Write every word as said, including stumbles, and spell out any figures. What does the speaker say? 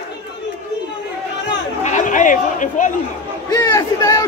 Aí, eu vou, eu vou ali, mano. E esse daí é o